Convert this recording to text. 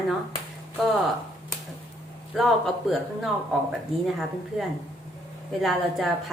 เนาะก็ ลอกเอาเปลือกข้างนอกออกแบบนี้นะคะเพื่อนๆ เวลาเราจะ